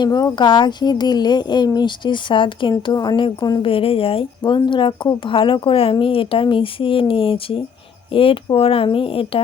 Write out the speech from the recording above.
গা ঘি দিলে এই মিষ্টির স্বাদ কিন্তু অনেক গুণ বেড়ে যায়। বন্ধুরা, খুব ভালো করে আমি এটা মিশিয়ে নিয়েছি। এরপর আমি এটা